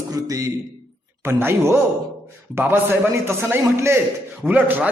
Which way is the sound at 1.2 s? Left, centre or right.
Right.